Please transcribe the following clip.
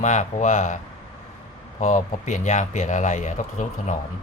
มากเพราะว่า พอเปลี่ยนยางเปลี่ยนอะไรอ่ะต้องทะนุถนอม